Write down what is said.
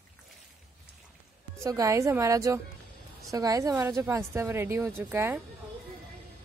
So guys हमारा जो pasta वो रेडी हो चुका है।